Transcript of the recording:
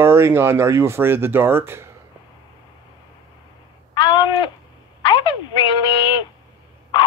On Are You Afraid of the Dark? I have a really